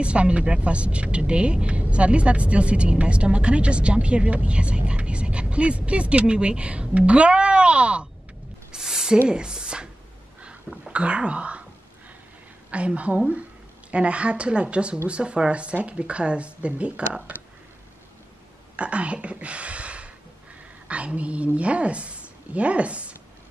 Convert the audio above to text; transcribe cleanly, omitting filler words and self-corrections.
Family breakfast today, so at least that's still sitting in my stomach. Can I just jump here real? Yes, I can. Yes, I can. Please, please give me way. Girl! Sis. Girl. I am home and I had to like just woosa for a sec because the makeup. I mean, yes, yes.